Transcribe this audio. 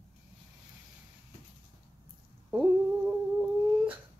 Ooh.